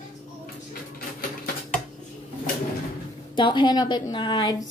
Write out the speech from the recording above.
Don't handle big knives.